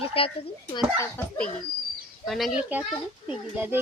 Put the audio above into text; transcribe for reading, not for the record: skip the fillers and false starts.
ಹಾಕುದು ಮತ್ತೆ ವಾಪಸ್ ತೆಗೆಯುದು, ಒಣಗ್ಲಿಕ್ಕೆ ಹಾಕುದು, ತೆಗೆಯುದು, ಅದೇ.